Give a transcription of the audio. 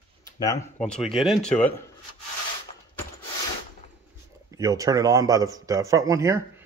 Now, once we get into it, you'll turn it on by the front one here.